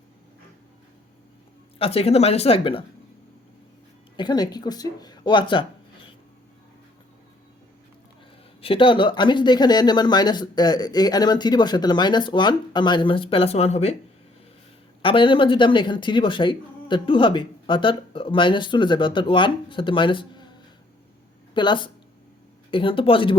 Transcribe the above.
আচ্ছা, এখানে মাইনাস রাখবে না। এখানে কি করছি? ও আচ্ছা, সেটা হলো আমি যদি এখানে এন মান মাইনাস, এন মান থ্রি বসাই, তাহলে মাইনাস ওয়ান আর minus minus plus one হবে। আবার এন মান যদি আমরা এখানে থ্রি বসাই, তো টু হবে, অর্থাৎ মাইনাস চলে যাবে, অর্থাৎ ওয়ান সাথে মাইনাস প্লাস, এখানে তো পজিটিভ।